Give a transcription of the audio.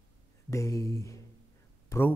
They